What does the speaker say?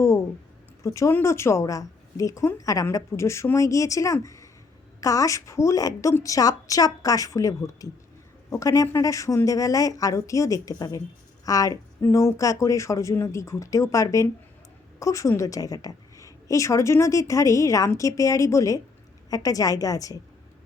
প্রচণ্ড চওড়া দেখুন। আর আমরা পুজোর সময় গিয়েছিলাম, কাশ ফুল একদম চাপ চাপ কাশফুলে ভর্তি। ওখানে আপনারা সন্ধেবেলায় আরতিও দেখতে পাবেন, আর নৌকা করে সরযূ নদী ঘুরতেও পারবেন। খুব সুন্দর জায়গাটা। এই সরযূ নদীর ধারেই রামকে পেয়ারি বলে একটা জায়গা আছে।